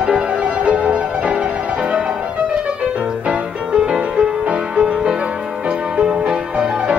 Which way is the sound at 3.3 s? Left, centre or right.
Centre.